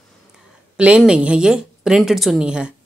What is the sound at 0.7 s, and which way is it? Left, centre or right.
Speech, centre.